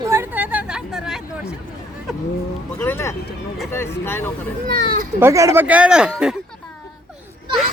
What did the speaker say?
પકડી લે, કાંઈ ન કરે. પકડ પકડ.